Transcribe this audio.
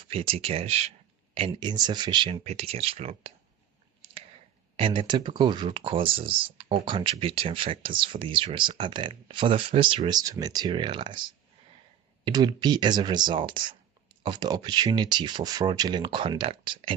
Petty cash and insufficient petty cash float. And the typical root causes or contributing factors for these risks are that for the first risk to materialize, it would be as a result of the opportunity for fraudulent conduct.